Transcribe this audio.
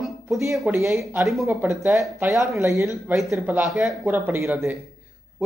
புதிய கொடியை அறிமுகப்படுத்த தயார் நிலையில் வைத்திருப்பதாக கூறப்படுகிறது.